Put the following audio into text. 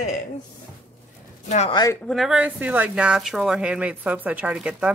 This. Now, whenever I see like natural or handmade soaps, I try to get them.